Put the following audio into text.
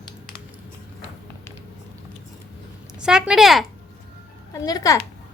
ಸಾಕು ನಡಿ, ಅದ್ ಹಿಡ್ಕ.